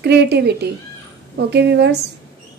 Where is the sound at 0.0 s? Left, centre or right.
Right.